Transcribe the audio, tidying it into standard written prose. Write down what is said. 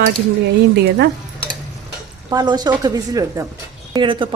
అయింది కదా, పాలు పోసి ఒక విజిల్ పెడదాం. మీగడతో.